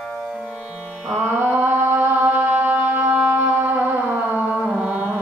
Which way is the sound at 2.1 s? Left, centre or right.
Right.